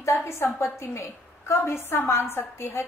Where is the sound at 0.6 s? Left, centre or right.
Left.